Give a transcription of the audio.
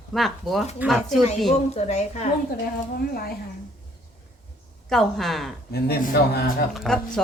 มากบ่มักชุดนี้ วงตัวใดค่ะ วงตัวใดครับเพราะมันหลายหาง 95 เน้นๆ95ครับ กับ